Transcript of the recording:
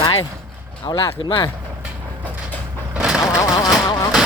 าย เอาลากขึ้นมา เอาเอาเอาเอาเอาเอา